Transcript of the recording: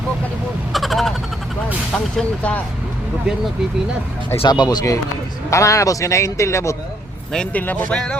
Mo kalibot sa function sa gobyerno ng Pilipinas. Ay saba, boss, kay. Tama na, boss, kay na-intel na, boss. Na-intel na, boss.